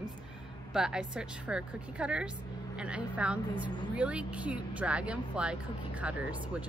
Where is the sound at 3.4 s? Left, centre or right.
Centre.